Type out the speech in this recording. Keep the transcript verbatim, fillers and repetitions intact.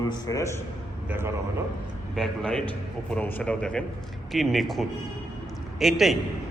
Fresh দেখানো হলো। Back light, উপর অংশটাও দেখেন কি নিখুঁত। এটাই।